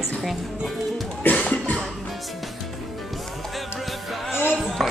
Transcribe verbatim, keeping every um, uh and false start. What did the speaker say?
Ice cream.